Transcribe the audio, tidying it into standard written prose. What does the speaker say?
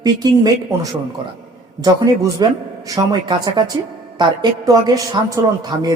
Peking মেট অনুসরণ করা। যখনই বুঝবেন সময় কাছাকাছি, তার একটু আগে সঞ্চালন থামিয়ে।